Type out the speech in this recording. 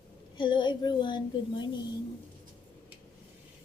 Hello everyone, good morning.